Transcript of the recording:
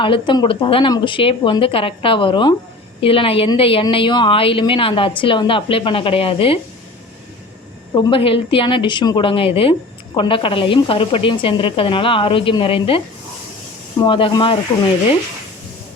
அழுத்தம் கொடுத்தா தான் நமக்கு ஷேப் வந்து கரெக்டாக வரும். இதில் நான் எந்த எண்ணெயும் ஆயிலுமே நான் அந்த அச்சில் வந்து அப்ளை பண்ண கிடையாது. ரொம்ப ஹெல்த்தியான டிஷ்ஷும் கூடங்க இது. கொண்டக்கடலையும் கருப்பட்டியும் சேர்ந்துருக்கிறதுனால ஆரோக்கியம் நிறைந்த மோதகமாக இருக்குங்க இது.